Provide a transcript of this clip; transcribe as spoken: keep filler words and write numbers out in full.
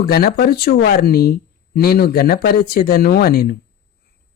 ఘనపరచు వారిని నేను ఘనపరచెదను అనెను.